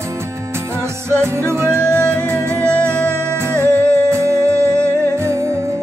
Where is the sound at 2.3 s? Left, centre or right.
Right.